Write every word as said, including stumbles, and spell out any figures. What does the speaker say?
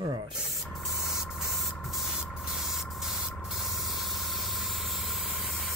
All right.